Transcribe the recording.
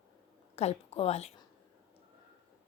కలుపుకోవాలి.